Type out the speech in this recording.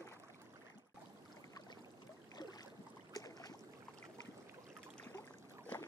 (no speech)